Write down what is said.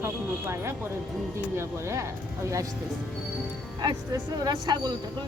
স্বপ্ন পায়া পরে ঘুম ডিঙ্গা পরে ওই আসতেছে আসতেছে, ওরা ছাগল টাগল।